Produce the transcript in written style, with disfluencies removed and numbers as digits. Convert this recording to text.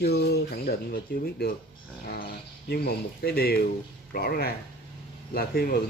Chưa khẳng định và chưa biết được. Nhưng mà một cái điều rõ ràng là khi mà.